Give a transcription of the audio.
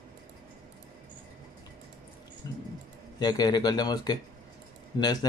Ya que recordemos que no es